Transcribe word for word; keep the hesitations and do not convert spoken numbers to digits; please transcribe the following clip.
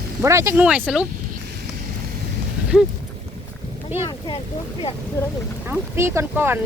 บ่ได้จักหน่วยสรุป มันย่างแข่งตัวเปียกคืออะไรอยู่ เอ้าปีก่อนๆ